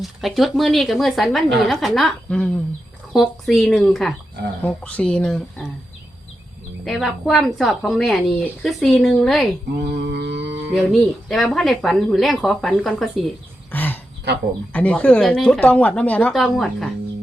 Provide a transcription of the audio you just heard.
ก็จุดมื้อนี้กับมื้อสันวันดีแล้วค่ะเนาะ อืม 641ค่ะ 641 แต่ว่าความชอบของแม่นี่คือ41เลย อืม เดี๋ยวนี้ แต่ว่าบ่ทันได้ฝันมื้อแรงขอฝันก่อนก็สิ ครับผม อันนี้คือจุดตองวดเนาะแม่เนาะ จุดต่องวดค่ะ